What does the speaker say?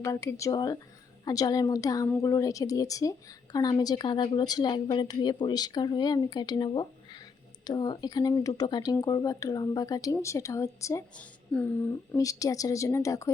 বালতি জল আর জলের মধ্যে আমগুলো রেখে দিয়েছি, কারণ আমি যে কাদাগুলো ছিল একবারে ধুয়ে পরিষ্কার হয়ে আমি কেটে নেব। তো এখানে আমি দুটো কাটিং করব, একটা লম্বা কাটিং, সেটা হচ্ছে মিষ্টি আচারের জন্য। দেখো।